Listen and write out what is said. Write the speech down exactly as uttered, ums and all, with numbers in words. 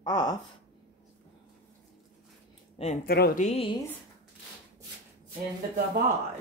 Off and throw these in the garbage.